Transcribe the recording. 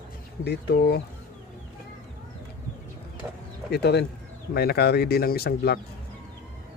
Dito, ito rin, may naka-ready ng isang block.